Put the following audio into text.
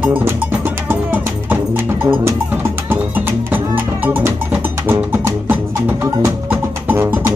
(no speech)